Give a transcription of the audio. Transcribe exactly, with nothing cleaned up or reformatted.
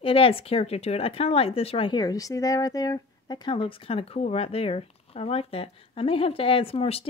It adds character to it. I kinda like this right here. You see that right there? That kinda looks kinda cool right there. I like that. I may have to add some more stickers.